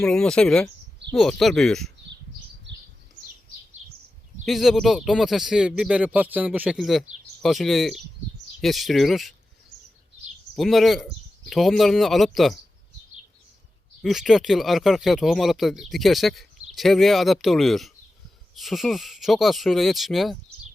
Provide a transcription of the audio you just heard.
Olmasa bile bu otlar büyür. Biz de bu domatesi, biberi, patlıcanı bu şekilde fasulyeyi yetiştiriyoruz. Bunları tohumlarını alıp da 3-4 yıl arka arkaya tohum alıp da dikersek çevreye adapte oluyor. Susuz, çok az suyla yetişmeye.